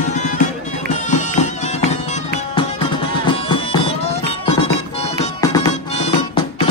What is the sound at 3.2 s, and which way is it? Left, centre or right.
Music, centre.